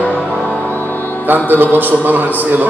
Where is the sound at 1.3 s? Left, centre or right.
Right.